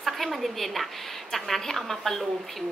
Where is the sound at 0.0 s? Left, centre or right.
Centre.